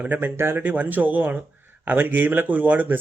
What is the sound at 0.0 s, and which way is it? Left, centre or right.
Speech, right.